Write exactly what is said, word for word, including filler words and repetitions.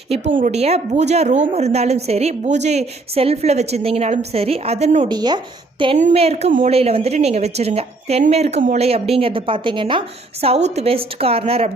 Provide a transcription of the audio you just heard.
இப்போ உங்களுடைய பூஜா ரூம் இருந்தாலும் சரி, பூஜை செல்ஃபில் வச்சுருந்தீங்கனாலும் சரி, அதனுடைய தென்மேற்கு மூலையில் வந்துட்டு நீங்கள் வச்சுருங்க. தென்மேற்கு மூலை அப்படிங்கிறது பார்த்தீங்கன்னா south west corner.